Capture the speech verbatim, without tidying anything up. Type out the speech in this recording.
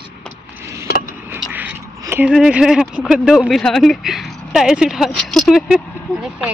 कैसे लग रहा है आपको दो बिलांग टाइल्स उठाते हुए?